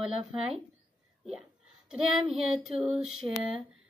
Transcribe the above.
All are fine? Yeah. Today I'm here to share